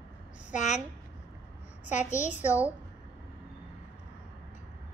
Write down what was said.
三，小吉鼠。